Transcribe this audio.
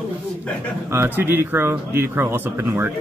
2 DD Crow. DD Crow also put in work.